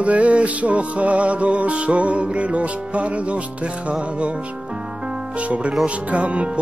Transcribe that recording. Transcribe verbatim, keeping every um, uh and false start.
Deshojado sobre los pardos tejados, sobre los campos.